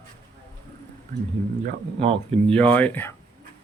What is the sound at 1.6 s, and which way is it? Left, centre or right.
Speech, right.